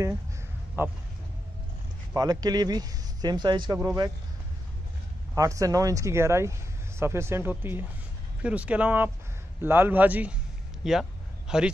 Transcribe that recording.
आप पालक के लिए भी सेम साइज़ का ग्रो बैग, 8 से 9 इंच की गहराई सफिशिएंट होती है। फिर उसके अलावा आप लाल भाजी या हरी।